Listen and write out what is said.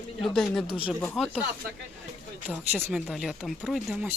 Людей не дуже багато. Так, зараз ми далі там пройдемось.